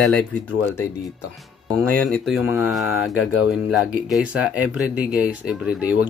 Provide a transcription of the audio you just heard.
Live withdrawal tayo dito. So, ngayon, ito yung mga gagawin lagi guys ha. Everyday guys, everyday. Huwag